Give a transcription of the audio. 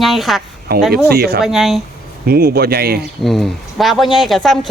ใหญ่คัก เอา แต่งู FC ตัว ครับ บ่ใหญ่ งูบ่ใหญ่ ว่าบ่ใหญ่ก็ซ้ำ